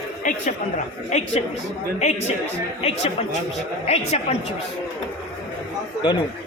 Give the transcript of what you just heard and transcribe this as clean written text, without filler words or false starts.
115, 120, 120, 125, 125. धनु.